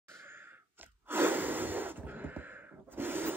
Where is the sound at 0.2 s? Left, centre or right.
Right.